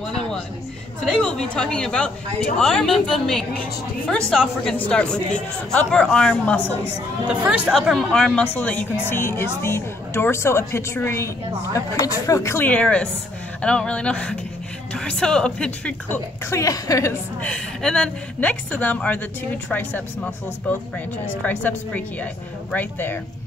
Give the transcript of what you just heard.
101. Today we'll be talking about the arm of the mink. First off, we're going to start with the upper arm muscles. The first upper arm muscle that you can see is the dorsoepitrochlearis. I don't really know. Okay. Dorsoepitrochlearis. And then next to them are the two triceps muscles, both branches, triceps brachii, right there.